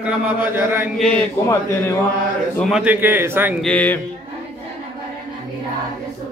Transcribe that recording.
Bajrangi कुमति निवार सुमति के संगे।